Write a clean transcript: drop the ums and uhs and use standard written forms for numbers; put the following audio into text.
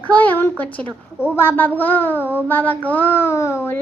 এমন করছিল, ও বাবা গো, ও বাবা গো।